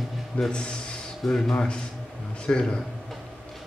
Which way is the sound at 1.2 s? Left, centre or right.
Centre.